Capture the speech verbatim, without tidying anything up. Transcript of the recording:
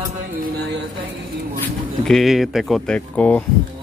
Iki teko-teko.